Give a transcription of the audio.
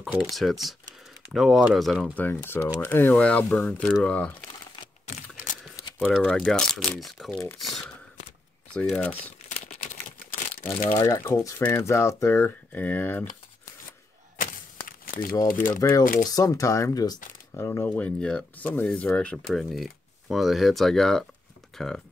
Colts hits. No autos, I don't think. So anyway, I'll burn through whatever I got for these Colts. So yes, I know I got Colts fans out there, and these will all be available sometime. Just I don't know when yet. Some of these are actually pretty neat. One of the hits I got, kind of